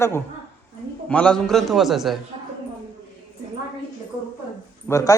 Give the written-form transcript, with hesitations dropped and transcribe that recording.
टाकू, मला अजून ग्रंथ वाचायचा आहे. चला का इथलं करू परत. बरं काय.